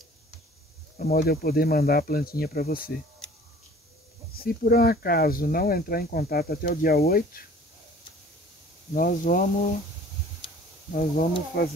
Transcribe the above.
Para modo de eu poder mandar a plantinha para você. Se por um acaso não entrar em contato até o dia 8, nós vamos fazer.